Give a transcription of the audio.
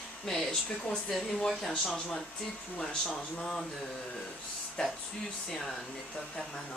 Mais je peux considérer, moi, qu'un changement de titre ou un changement de statut, c'est un état permanent.